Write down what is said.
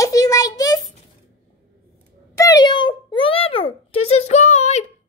If you like this video, remember to subscribe.